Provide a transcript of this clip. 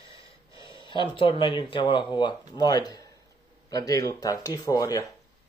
Nem tudom, megyünk-e valahova, majd a délután kiforrja.